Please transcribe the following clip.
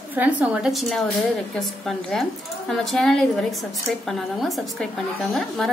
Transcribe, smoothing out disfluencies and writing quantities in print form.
Friends, உங்கள்கிட்ட சின்ன ஒரு ரெக்வஸ்ட் பண்ணுறேன். நம்ம சேனலை இது வரைக்கும் சப்ஸ்கிரைப் பண்ணாதவங்க சப்ஸ்கிரைப் பண்ணிக்கோங்க.